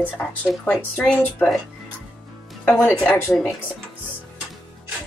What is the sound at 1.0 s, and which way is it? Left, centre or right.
Speech, left.